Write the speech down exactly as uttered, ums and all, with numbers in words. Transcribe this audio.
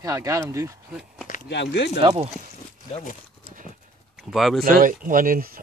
Yeah, I got him, dude. Look. You got him good though. Double. Double. No, Barb is it? Wait, one in.